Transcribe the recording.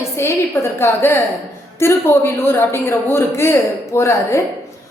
சேவிப்பதற்காக திருக்கோவிலூர் அப்படிங்கிற ஊருக்கு போறாரு.